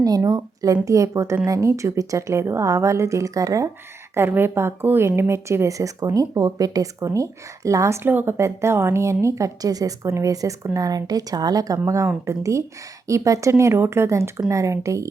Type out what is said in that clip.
నేను లెంత్ అయిపోతుందని చూపించట్లేదు. ఆవాలు, జీలకర్ర, కరివేపాకు, ఎండుమిర్చి వేసేసుకొని పోపు పెట్టేసుకొని లాస్ట్లో ఒక పెద్ద ఆనియన్ని కట్ చేసేసుకొని వేసేసుకున్నారంటే చాలా కమ్మగా ఉంటుంది. ఈ పచ్చడిని రోట్లో దంచుకున్నారంటే.